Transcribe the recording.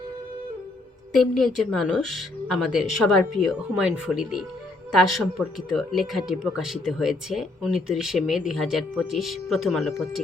তেমনি একজন মানুষ আমাদের সবার প্রিয় হুমায়ুন ফরিদী, তার সম্পর্কিত লেখাটি প্রকাশিত হয়েছে 29শে মে 2025 প্রথম আলো পত্রিকা।